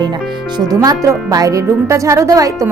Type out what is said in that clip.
না, শুধুমাত্র বাইরের রুমটা ঝাড়ু দেওয়াই।